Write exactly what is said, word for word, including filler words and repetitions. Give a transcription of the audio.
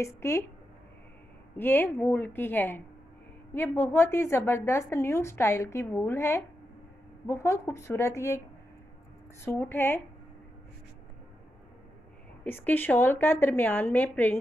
इसकी ये वूल की है। ये बहुत ही ज़बरदस्त न्यू स्टाइल की वूल है। बहुत खूबसूरत ये सूट है। इसकी शॉल का दरमियान में प्रिंट।